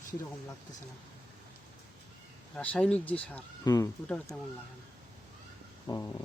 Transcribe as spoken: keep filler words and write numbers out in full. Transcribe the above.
সেরকম লাগতেছে না। রাসায়নিক যে সার হুম ওটাও তেমন লাগে না। ও।